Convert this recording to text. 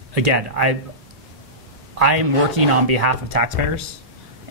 Again, I am working on behalf of taxpayers.